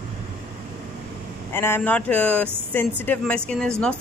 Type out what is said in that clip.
And I'm not sensitive, my skin is not